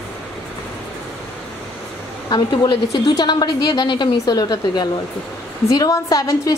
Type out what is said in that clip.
আমি একটু বলে দিচ্ছি, দুইটা নাম্বারই দিয়ে দেন, এটা মিস হলে ওটাতে গেল আর কি। 0173।